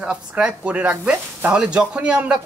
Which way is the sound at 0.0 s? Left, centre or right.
Centre.